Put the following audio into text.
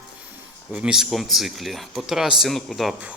В міському циклі. По трасі, ну куди б.